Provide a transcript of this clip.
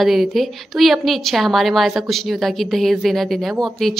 दे रहे थे। तो ये अपनी इच्छा है, हमारे वहाँ ऐसा कुछ नहीं होता कि दहेज देना देना है, वो अपनी।